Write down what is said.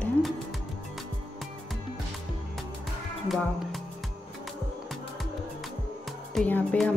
हैं। वाह, तो यहाँ पे हम।